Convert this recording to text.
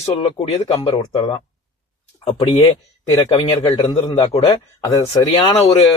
சொல்லக்கூடியது கம்பர் ஒருத்தர் தான். அப்படியே பிற கவிஞர்கள் இருந்திருந்தா கூட அதை சரியான ஒரு